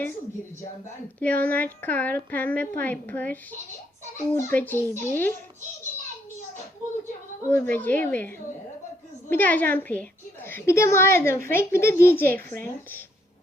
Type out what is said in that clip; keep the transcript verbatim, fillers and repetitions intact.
Leonard Carl, Pembe Piper, Uğur Böceği bir, Uğur Böceği bir. Bir de Ajan P. Bir de Mağarada Frank, bir de D J Frank.